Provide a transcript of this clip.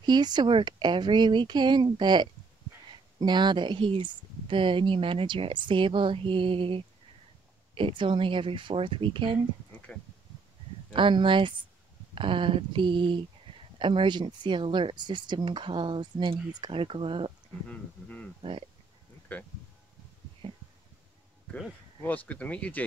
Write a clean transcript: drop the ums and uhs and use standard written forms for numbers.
He used to work every weekend, but now that he's the new manager at Sable, it's only every fourth weekend. Okay. Yeah. Unless the emergency alert system calls, and then he's got to go out. Mm-hmm, mm-hmm. But okay. Yeah. Good. Well, it's good to meet you, Jay.